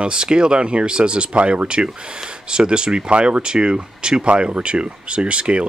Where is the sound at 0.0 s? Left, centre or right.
Right.